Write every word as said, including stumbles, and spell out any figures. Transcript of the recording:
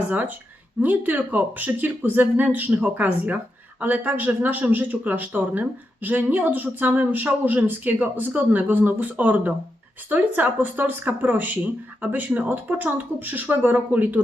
Nie tylko przy kilku zewnętrznych okazjach, ale także w naszym życiu klasztornym, że nie odrzucamy mszału rzymskiego zgodnego z Novus Ordo. Stolica Apostolska prosi, abyśmy od początku przyszłego roku liturgicznego